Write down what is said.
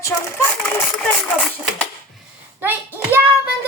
Ciątka, no i tutaj robi się tak. No i ja będę